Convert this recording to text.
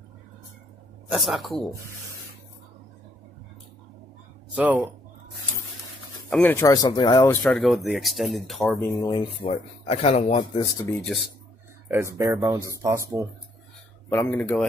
That's not cool. So, I'm going to try something. I always try to go with the extended carbine length, but I kind of want this to be just as bare bones as possible. But I'm going to go